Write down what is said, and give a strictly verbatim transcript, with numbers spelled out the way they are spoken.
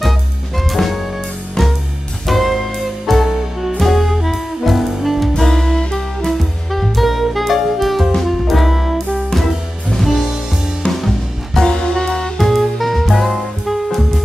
(no speech)